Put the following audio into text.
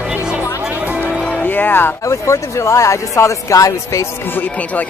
Yeah. It was 4th of July. I just saw this guy whose face was completely painted like